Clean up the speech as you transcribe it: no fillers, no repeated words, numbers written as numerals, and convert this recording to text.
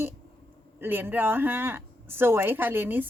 เหรียญร5สวยค่ะเหรียญนี้